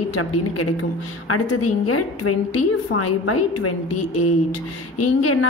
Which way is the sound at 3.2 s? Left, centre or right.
Left.